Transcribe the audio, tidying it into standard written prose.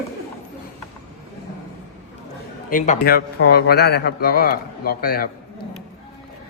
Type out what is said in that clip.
เองปรับครับพอได้นะครับ แล้วก็ล็อกได้เลยครับ